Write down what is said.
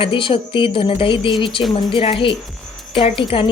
आदिशक्ती धनदाई देवीचे मंदिर आहे. त्या ठिकाणी.